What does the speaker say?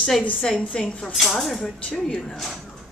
Say the same thing for fatherhood too, you know.